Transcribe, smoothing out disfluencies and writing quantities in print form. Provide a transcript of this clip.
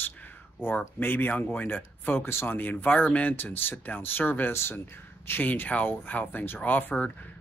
Or maybe I'm going to focus on the environment and sit down service and change how things are offered.